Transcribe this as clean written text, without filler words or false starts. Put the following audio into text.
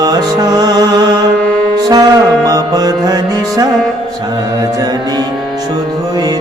সা সা মা পা ধা নি সা, সা জানি শুধুই।